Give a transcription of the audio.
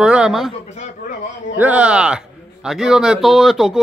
Programa. Yeah. Aquí donde todo esto ocurre.